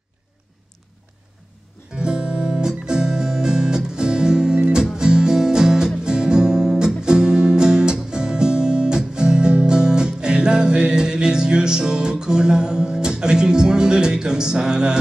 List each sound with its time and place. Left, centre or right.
2.0 s music: centre